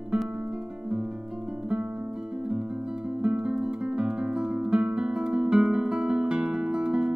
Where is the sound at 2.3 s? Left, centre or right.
Right.